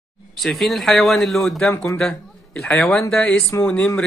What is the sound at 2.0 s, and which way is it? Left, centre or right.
Speech, centre.